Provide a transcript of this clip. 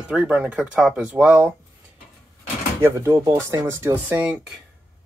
Three burner cooktop as well. You have a dual bowl stainless steel sink.